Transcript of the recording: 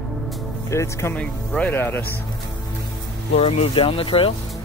It's coming right at us. Laura moved down the trail.